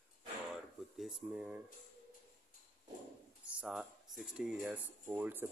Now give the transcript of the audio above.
और बुद्धिस्ट में 60 years old से।